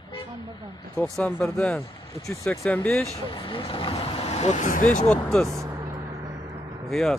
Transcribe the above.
91dan 385 35 30. G'iyos.